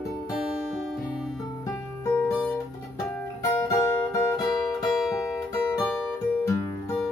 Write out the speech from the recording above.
(no speech)